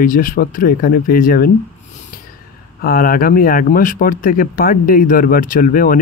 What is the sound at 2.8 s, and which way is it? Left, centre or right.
Speech, left.